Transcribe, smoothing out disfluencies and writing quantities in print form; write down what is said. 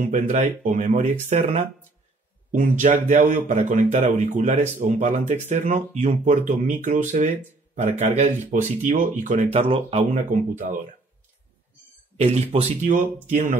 Un pendrive o memoria externa, un jack de audio para conectar auriculares o un parlante externo y un puerto micro USB para cargar el dispositivo y conectarlo a una computadora. El dispositivo tiene una